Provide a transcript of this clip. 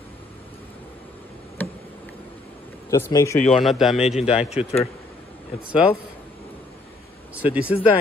Just make sure you are not damaging the actuator itself. So this is the